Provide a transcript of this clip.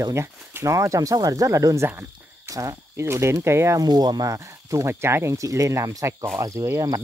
Nhé. Nó chăm sóc là rất là đơn giản. Đó. Ví dụ đến cái mùa mà thu hoạch trái thì anh chị lên làm sạch cỏ ở dưới mặt.